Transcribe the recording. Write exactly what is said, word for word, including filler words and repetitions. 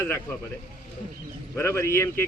રાખવા પડે, બરાબર? ઈ એમ કે.